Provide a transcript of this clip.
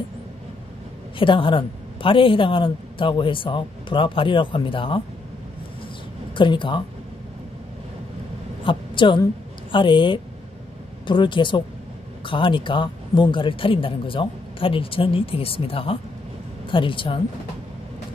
해당하는, 발에 해당한다고 해서 불화발이라고 합니다. 그러니까 앞전 아래에 불을 계속 가하니까 뭔가를 다린다는 거죠. 다릴전이 되겠습니다. 다릴전.